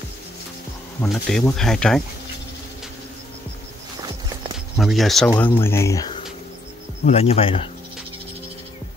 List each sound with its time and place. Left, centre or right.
1.0 s speech: centre
4.7 s speech: centre
7.1 s speech: left